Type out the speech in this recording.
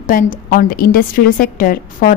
Depend on the industrial sector for